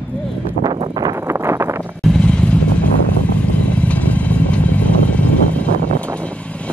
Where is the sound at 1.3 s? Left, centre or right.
Right.